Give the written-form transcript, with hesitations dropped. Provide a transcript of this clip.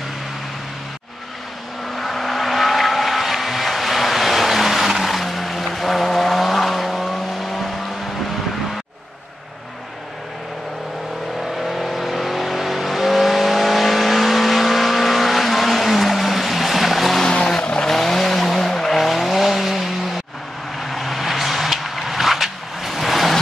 (no speech)